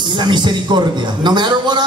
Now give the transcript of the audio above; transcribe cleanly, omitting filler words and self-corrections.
La misericordia. No matter what.